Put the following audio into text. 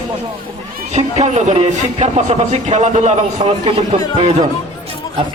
শিক্ষার নগরী, শিক্ষার পাশাপাশি খেলাধুলা এবং সংস্কৃতির খুব প্রয়োজন।